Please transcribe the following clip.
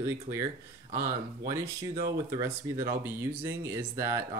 Clear. One issue though with the recipe that I'll be using is that